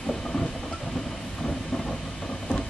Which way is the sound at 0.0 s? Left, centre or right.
Centre.